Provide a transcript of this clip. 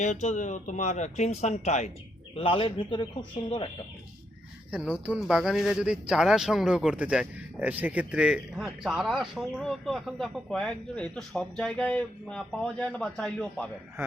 হচ্ছে তোমার crimson Tide, লালের ভিতরে খুব সুন্দর একটা ফুল। আচ্ছা, নতুন বাগানিরা যদি চারা সংগ্রহ করতে চায় সেক্ষেত্রে? হ্যাঁ, চারা সংগ্রহ তো এখন দেখো কয়েকজন, এ তো সব জায়গায় পাওয়া যায় না বা চাইলেও পাবে না।